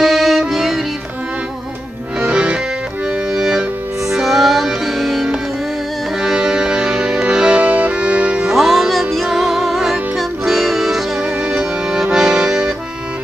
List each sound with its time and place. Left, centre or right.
0.0 s music: centre
2.1 s music: centre
8.5 s music: centre
11.3 s music: right
11.6 s accordion: centre